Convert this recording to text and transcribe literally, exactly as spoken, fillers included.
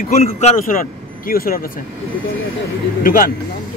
কোন কাৰ ওচৰত, কি ওচৰত আছে দোকান?